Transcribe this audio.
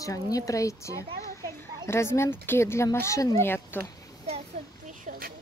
Все, не пройти. Разметки для машин нету.